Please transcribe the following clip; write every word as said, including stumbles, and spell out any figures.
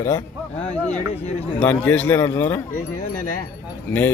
దానికి కేసు లేనంటున్నారు. నే.